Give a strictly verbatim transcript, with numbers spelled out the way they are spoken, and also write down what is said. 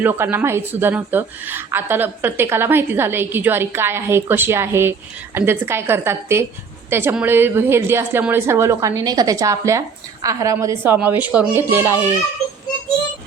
लोकांना माहीतसुद्धा नव्हतं. आता ल- प्रत्येकाला माहिती झालं आहे की ज्वारी काय आहे, कशी आहे आणि त्याचं काय करतात ते. त्याच्यामुळे हेल्दी असल्यामुळे सर्व लोकांनी नाही का त्याच्या आपल्या आहारामध्ये समावेश करून घेतलेला आहे.